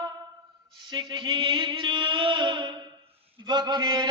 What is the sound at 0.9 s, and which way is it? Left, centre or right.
Mantra, right.